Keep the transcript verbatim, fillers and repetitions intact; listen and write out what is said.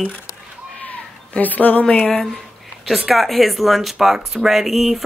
There's little man. Just got his lunchbox ready.